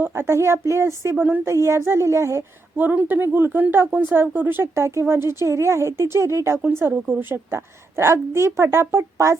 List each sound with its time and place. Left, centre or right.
0.0 s a woman's voice: right
2.7 s a woman's voice: right